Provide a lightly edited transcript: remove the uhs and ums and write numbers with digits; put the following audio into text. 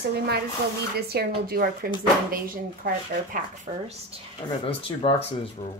So we might as well leave this here and we'll do our Crimson Invasion card or pack first. I mean, those two boxes were